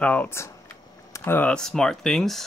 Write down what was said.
About SmartThings.